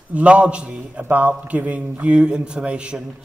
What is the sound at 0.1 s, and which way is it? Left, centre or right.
Speech, right.